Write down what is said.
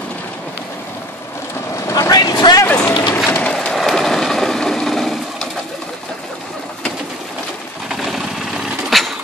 I'm ready, Travis!